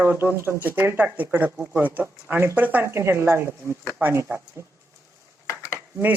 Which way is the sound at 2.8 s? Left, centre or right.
Right.